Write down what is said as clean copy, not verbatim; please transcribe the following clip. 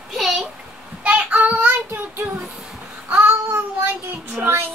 Pink. I want to do. I want to try.